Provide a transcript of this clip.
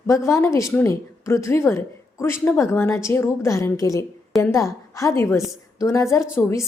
भगवान विष्णूने पृथ्वीवर कृष्ण भगवानाचे रूप धारण केले. यंदा हा दिवस 2024.